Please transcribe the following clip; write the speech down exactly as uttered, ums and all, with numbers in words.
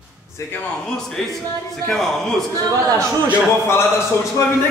Você quer uma música, é isso? Você quer uma música? Você gosta da Xuxa? Eu vou falar da sua última vinda.